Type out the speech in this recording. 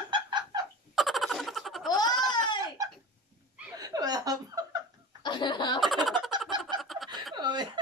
Uy! Wala pa. Mamaya.